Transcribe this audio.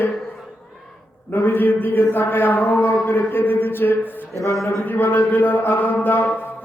নবীজির দিকে তাকায় হাউমাউ করে কেঁদে দিচ্ছে। এবার নবীজি বলে, বেলাল আজান দাও।